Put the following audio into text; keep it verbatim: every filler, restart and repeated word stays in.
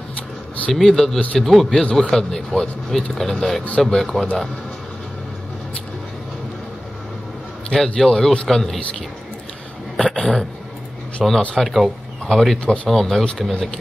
С семи до двадцати двух без выходных. Вот, видите, календарик. Себек, вода. Я сделал русско-английский. Что у нас Харьков говорит в основном на русском языке.